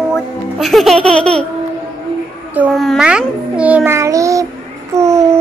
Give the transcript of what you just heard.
Cuman 5.000.